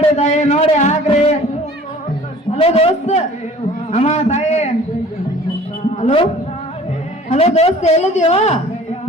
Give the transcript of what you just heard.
ತಾಯಿ, ನೋಡಿ ಹಾಕ್ರಿ. ಹಲೋ ದೋಸ್ತ. ಅಮ್ಮ ತಾಯಿ. ಹಲೋ ಹಲೋ ದೋಸ್ತ, ಎಲ್ಲಿದ್ಯೋ?